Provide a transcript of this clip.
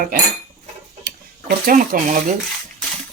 കുറച്ച് ഉണക്കമുളക്.